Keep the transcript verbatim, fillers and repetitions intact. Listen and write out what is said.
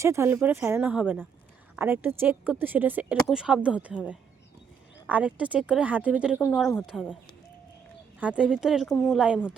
তাহলে পরে ফেলানো হবে না। আর একটা চেক করতে সেটা হচ্ছে এরকম শব্দ হতে হবে। আরেকটা চেক করে হাতের ভিতরে এরকম নরম হতে হবে, হাতের ভিতরে এরকম মোলায়েম হতে।